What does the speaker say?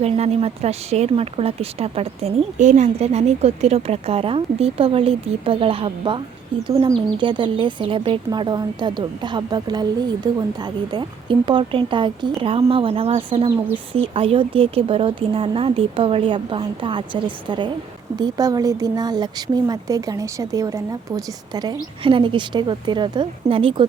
ನಿಮ್ಮ ಹತ್ರ ಶೇರ್ ಮಾಡ್ಕೊಳ್ಳೋಕೆ ಇಷ್ಟಪಡ್ತೀನಿ. ಏನಂದರೆ, ನನಗೆ ಗೊತ್ತಿರೋ ಪ್ರಕಾರ ದೀಪಾವಳಿ ದೀಪಗಳ ಹಬ್ಬ. ಇದು ನಮ್ಮ ಇಂಡಿಯಾದಲ್ಲೇ ಸೆಲೆಬ್ರೇಟ್ ಮಾಡುವಂಥ ದೊಡ್ಡ ಹಬ್ಬಗಳಲ್ಲಿ ಇದು ಒಂದಾಗಿದೆ. ಇಂಪಾರ್ಟೆಂಟ್ ಆಗಿ ರಾಮ ವನವಾಸನ ಮುಗಿಸಿ ಅಯೋಧ್ಯೆಗೆ ಬರೋ ದಿನಾನ ದೀಪಾವಳಿ ಹಬ್ಬ ಅಂತ ಆಚರಿಸ್ತಾರೆ. ದೀಪಾವಳಿ ದಿನ ಲಕ್ಷ್ಮಿ ಮತ್ತು ಗಣೇಶ ದೇವರನ್ನ ಪೂಜಿಸ್ತಾರೆ. ನನಗಿಷ್ಟೇ ಗೊತ್ತಿರೋದು. ನನಗೆ.